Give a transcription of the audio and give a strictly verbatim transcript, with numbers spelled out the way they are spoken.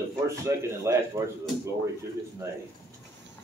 The first, second, and last verses of Glory to His Name.